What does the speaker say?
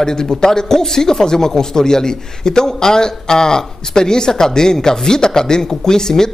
Tributária consiga fazer uma consultoria ali. Então, a experiência acadêmica, a vida acadêmica, o conhecimento.